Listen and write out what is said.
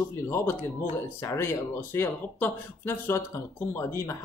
السفلي الهابط للموجه السعرية الرئيسية الهابطه، وفي نفس الوقت كانت قمة قديمة.